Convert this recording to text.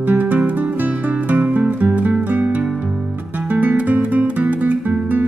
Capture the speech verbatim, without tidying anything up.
(no speech)